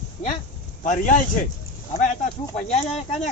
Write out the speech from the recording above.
ન્યા? ભરિયાલ છે. હવે એ તો શું પૈયા કને.